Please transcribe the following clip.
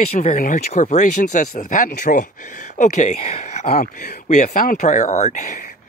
Very large corporations, that's the patent troll. Okay, we have found prior art.